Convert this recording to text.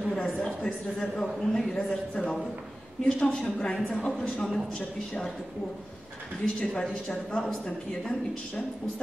Rezerw, to jest rezerwy ogólnej i rezerw celowych, mieszczą się w granicach określonych w przepisie artykułu 222 ust. 1 i 3 ustawy.